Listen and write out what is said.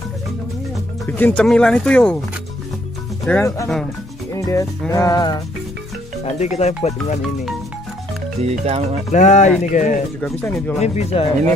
Bikin cemilan itu yo. Ya kan? Nah. Ini guys. Nah, nanti kita buat cemilan ini. Di Nah, ini guys. Juga bisa nih diolah. Ini bisa. Ini.